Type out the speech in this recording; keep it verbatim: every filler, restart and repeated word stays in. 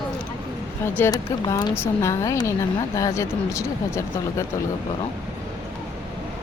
ஃபஜருக்கு பாங் சொன்னாங்க. இனி நம்ம தஹஜ்ஜத் முடிச்சுட்டு ஃபஜர் தொழுக தொழுக போகிறோம்.